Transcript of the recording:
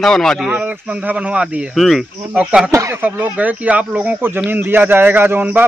बनवा दिए। अलग से बंधा बनवा दिए और कह करके सब लोग गए कि आप लोगों को जमीन दिया जाएगा जो बा।